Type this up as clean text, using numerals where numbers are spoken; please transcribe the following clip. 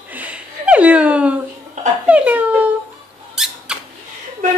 Hello. Hello.